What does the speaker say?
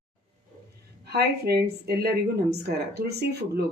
Hi friends, ಎಲ್ಲರಿಗೂ ನಮಸ್ಕಾರ. ತುಳಸಿ food.